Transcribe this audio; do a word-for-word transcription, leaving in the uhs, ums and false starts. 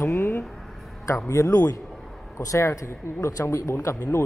Thống cảm biến lùi của xe thì cũng được trang bị bốn cảm biến lùi.